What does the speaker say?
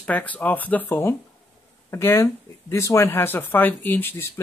Specs of the phone. Again, this one has a 5-inch display.